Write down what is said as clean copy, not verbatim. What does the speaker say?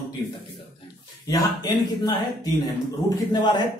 3 तक के करते हैं। यहाँ n कितना है? 3 है। रूट कितने बार है?